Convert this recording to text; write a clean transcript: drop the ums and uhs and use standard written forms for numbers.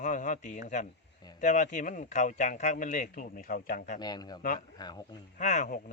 เฮาตีจังซั่น แม่น แต่ว่าที่มันเข้าจังคักมันเลขธูปนี่เข้าจังคัก แม่นครับ เนาะ 561 561